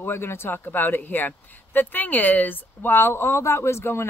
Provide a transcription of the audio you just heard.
We're going to talk about it here. The thing is, while all that was going